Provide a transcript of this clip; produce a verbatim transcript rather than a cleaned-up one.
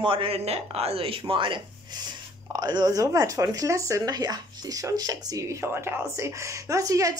Model, ne? Also ich meine, also sowas von klasse. Naja, ist schon sexy, wie ich heute aussehe. Was ich jetzt